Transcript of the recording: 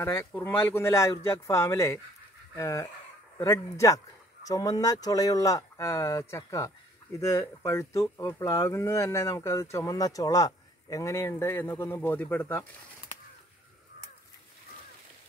നമ്മുടെ കുറുമാൽക്കുന്നിലെ ആയുർജാക്ക് ഫാമിലെ red Jack ചുമന്ന ചുളയുള്ള ചക്ക ഇത് പഴുത്തു. അപ്പോൾ പ്ലാവിൽ നിന്ന് തന്നെ നമുക്കത് ചുമന്ന ചുള എങ്ങനെയുണ്ട് എന്നൊക്കെ ഒന്ന് ബോധ്യപ്പെടുത്താം.